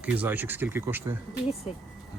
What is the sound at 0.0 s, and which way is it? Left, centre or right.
Speech, centre.